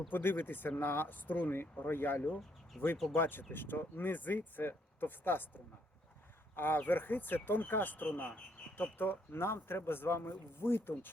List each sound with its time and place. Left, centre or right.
0.1 s speech: left
2.8 s speech: centre
3.2 s speech: left